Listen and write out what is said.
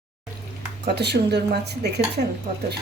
কত সুন্দর মাছ দেখেছেন, কত।